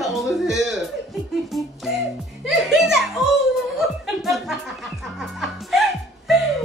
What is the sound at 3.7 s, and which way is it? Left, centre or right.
Music, centre.